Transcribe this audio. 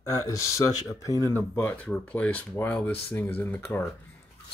That is such a pain in the butt to replace while this thing is in the car.